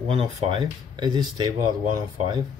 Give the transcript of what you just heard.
105. It is stable at 105.